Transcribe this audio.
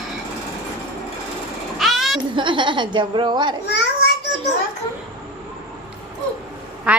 જબરો વારે. હા.